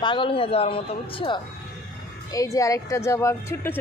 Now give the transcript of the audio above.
পাগল হয়ে যাওয়ার মতো, বুঝছো? এই যে আরেকটা জবা, ছোট্ট।